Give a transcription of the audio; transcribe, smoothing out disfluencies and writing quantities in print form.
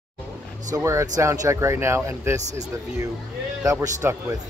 So we're at sound check right now, and this is the view that we're stuck with.